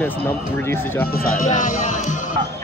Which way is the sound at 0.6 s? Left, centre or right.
Centre.